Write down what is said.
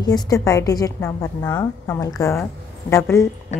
Highest 5 digit நம்பர்னால் நம்மளுக்கு double.